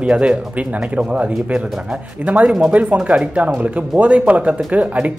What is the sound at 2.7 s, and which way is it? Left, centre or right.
Speech, right.